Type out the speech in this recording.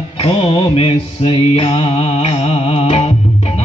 ఓ మెస్సయ్యా.